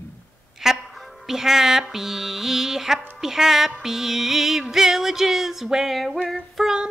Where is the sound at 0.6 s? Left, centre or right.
Centre.